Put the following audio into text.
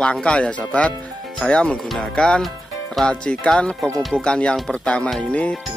Langka ya sahabat. Saya menggunakan racikan pemupukan yang pertama ini.